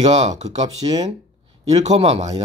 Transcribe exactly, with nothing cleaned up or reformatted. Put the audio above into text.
가 극값인 일, 마이너스.